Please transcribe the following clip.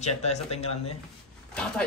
Cheta esa tan grande. Tata.